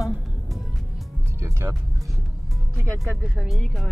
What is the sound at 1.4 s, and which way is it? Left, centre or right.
Music, right.